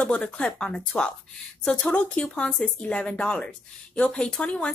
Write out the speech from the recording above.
To clip on the 12th. So total coupons is $11. You'll pay 21.